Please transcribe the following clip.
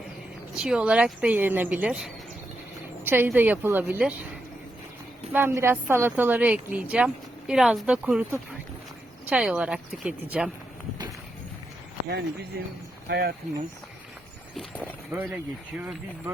Çiğ olarak da yenebilir. Çayı da yapılabilir. Ben biraz salataları ekleyeceğim. Biraz da kurutup çay olarak tüketeceğim. Yani bizim hayatımız böyle geçiyor ve biz böyle.